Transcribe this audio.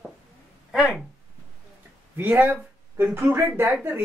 And we have concluded that the